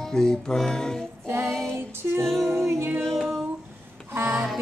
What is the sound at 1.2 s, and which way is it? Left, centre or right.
Music, right.